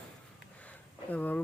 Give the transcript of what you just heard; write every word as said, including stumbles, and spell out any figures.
এবং।